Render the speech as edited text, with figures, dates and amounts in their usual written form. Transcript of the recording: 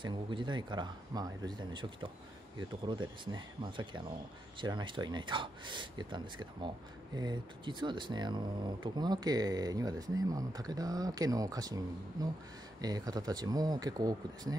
戦国時代から、江戸時代の初期というところでですね、さっき知らない人はいないと言ったんですけども、実はですね、徳川家にはですね、武田家の家臣の方たちも結構多くですね。